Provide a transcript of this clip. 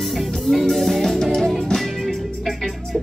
Move me, baby.